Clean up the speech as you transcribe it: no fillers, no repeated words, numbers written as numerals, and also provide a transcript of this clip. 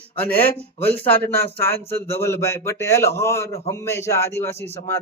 અને વલસાડના સાંસદ ધવલભાઈ પટેલ હર હંમેશા આદિવાસી સમાજ.